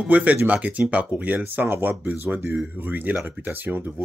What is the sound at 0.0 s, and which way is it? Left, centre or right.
Speech, right.